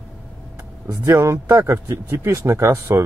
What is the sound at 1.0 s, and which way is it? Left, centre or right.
Speech, right.